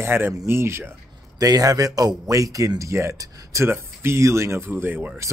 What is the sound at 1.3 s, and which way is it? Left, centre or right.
A man's voice, right.